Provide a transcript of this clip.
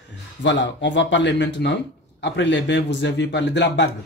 Voilà, on va parler maintenant. Après les bains, vous avez parlé de la bague.